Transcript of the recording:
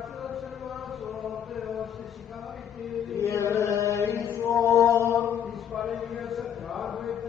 Φιλοξενούμενος ο Θεός της η χάριτι. Kyrie eleison. Της Παναγίας Ακράτου.